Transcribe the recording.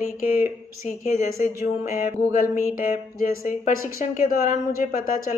तरीके सीखे, जैसे Zoom app, Google Meet app जैसे। प्रशिक्षण के दौरान मुझे पता चला।